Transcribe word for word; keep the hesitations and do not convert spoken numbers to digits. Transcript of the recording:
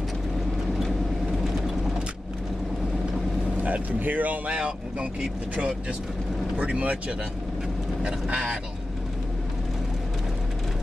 All right, from here on out, we're gonna keep the truck just pretty much at a at an idle.